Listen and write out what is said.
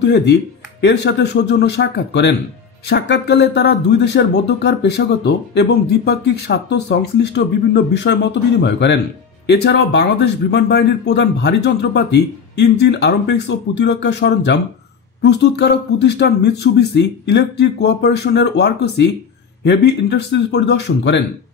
হেদি এর সাথে সৌজন্য সাক্ষাৎ করেন। সাক্ষাৎকালে তারা দুই দেশের মধ্যকার পেশাগত এবং দ্বিপাক্ষিক স্বার্থ সংশ্লিষ্ট বিভিন্ন বিষয় মতবিনিময় করেন। এছাড়াও বাংলাদেশ বিমান বাহিনীর প্রধান ভারী যন্ত্রপাতি, ইঞ্জিন, আরমপেক্স ও প্রতিরক্ষা সরঞ্জাম প্রস্তুতকারক প্রতিষ্ঠান মিৎসুবিশি ইলেকট্রিক কোঅপারেশনের ওয়ার্কসি হেভি ইন্ডাস্ট্রিজ পরিদর্শন করেন।